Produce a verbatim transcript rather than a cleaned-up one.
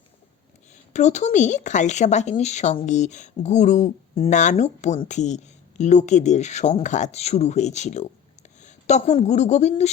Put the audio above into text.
প্রথমে খালসা বাহিনীর সঙ্গে গুরু নানকপন্থী লোকেদের সংঘাত শুরু হয়েছিল। তখন গুরু গোবিন্দ।